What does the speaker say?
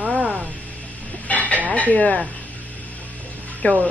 Đã chưa? Trời.